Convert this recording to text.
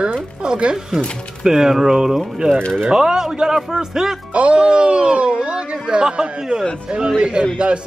Okay. Fan Rotom. Yeah. Here, there. Oh, we got our first hit. Oh, look at that. Palkia. Hey, we got a